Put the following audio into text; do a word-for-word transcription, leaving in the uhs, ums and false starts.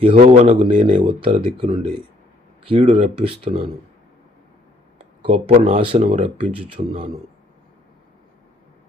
యెహోవానగు నేనే ఉత్తర దిక్కు నుండి కీడు రప్పిస్తున్నాను, గొప్ప నాశనము రప్పించుచున్నాను.